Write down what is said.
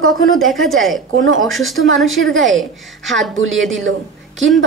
কখনো দেখা যায় কোনো অসুস্থ মানুষের গায়ে হাত বুলিয়ে দিল কিংবা।